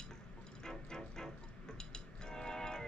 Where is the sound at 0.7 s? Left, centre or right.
Centre.